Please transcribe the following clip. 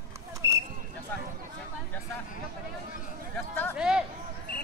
Ya está. Ya está. Ya está.